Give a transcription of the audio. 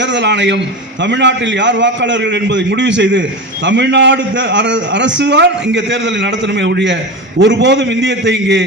தேர்தல் ஆணையம் தமிழ்நாட்டில் யார் வாக்காளர்கள் என்பதை முடிவு செய்து தமிழ்நாடு அரசு தான் இங்கே தேர்தலை நடத்தணுமே ஒழிய ஒருபோதும் இந்தியத்தை இங்கே.